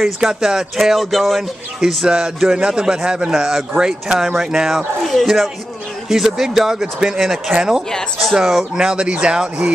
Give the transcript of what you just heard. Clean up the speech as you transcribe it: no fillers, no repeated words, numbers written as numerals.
He's got the tail going. He's doing nothing but having a great time right now. You know, he's a big dog that's been in a kennel. Yes. So now that he's out, he